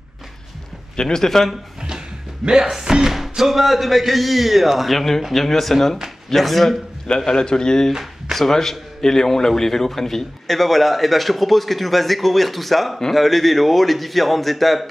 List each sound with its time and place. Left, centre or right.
0.9 s speech: centre
2.4 s speech: centre
3.1 s a man's voice: centre
7.2 s a man's voice: centre
8.0 s a sound: centre
8.5 s a man's voice: centre